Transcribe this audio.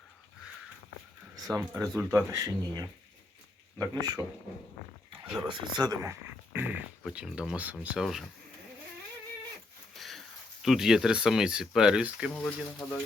Сам результат щеніння. Так, ну що, зараз відсадимо, потім дамо самця вже. Тут є три самиці первістки молоді, нагадаю.